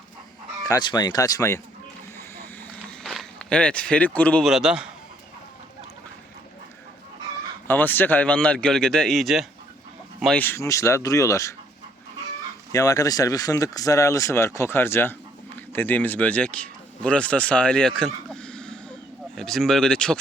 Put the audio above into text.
Kaçmayın, kaçmayın. Evet, Ferik grubu burada. Hava sıcak, hayvanlar gölgede iyice mayışmışlar, duruyorlar. Ya arkadaşlar, bir fındık zararlısı var, kokarca dediğimiz böcek. Burası da sahile yakın. Bizim bölgede çok